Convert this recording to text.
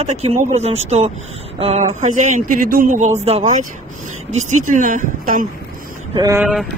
Таким образом, что хозяин передумывал сдавать. Действительно, там.